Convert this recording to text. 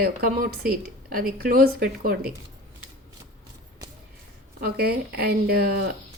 Commode seat అది close పెట్టుకోండి. Okay, and.